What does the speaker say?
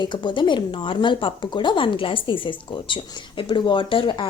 లేకపోతే మీరు నార్మల్ పప్పు కూడా 1 గ్లాస్ తీసేసుకోవచ్చు. ఇప్పుడు వాటర్.